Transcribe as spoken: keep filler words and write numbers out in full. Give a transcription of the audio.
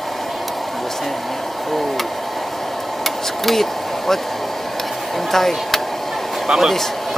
Busnya ini. Oh. Squid. What in Thai? What is?